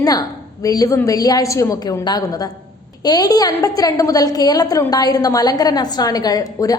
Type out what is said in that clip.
എന്നാ വെള്ളിവും വെള്ളിയാഴ്ചയുമൊക്കെ ഉണ്ടാകുന്നത്? AD 52 മുതൽ കേരളത്തിലുണ്ടായിരുന്ന മലങ്കര നസ്രാണികൾ ഒരു